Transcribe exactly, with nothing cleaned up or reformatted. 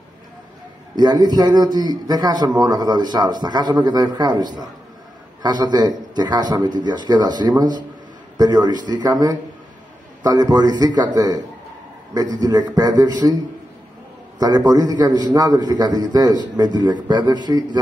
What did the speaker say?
Η αλήθεια είναι ότι δεν χάσαμε μόνο αυτά τα δυσάρεστα, χάσαμε και τα ευχάριστα. Χάσατε και χάσαμε τη διασκέδασή μας, περιοριστήκαμε, ταλαιπωρηθήκατε με την τηλεκπαίδευση, ταλαιπωρήθηκαν οι συνάδελφοι καθηγητές με την τηλεκπαίδευση.